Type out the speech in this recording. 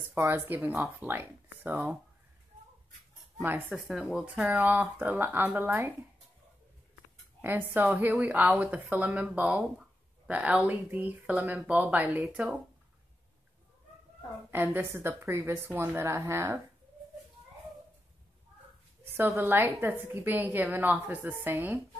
As far as giving off light. So my assistant will turn off on the light. And so here we are with the filament bulb, the LED filament bulb by Laito. And this is the previous one that I have. So the light that's being given off is the same.